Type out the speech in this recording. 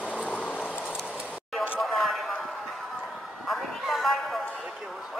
行われます。アメリカバイソン。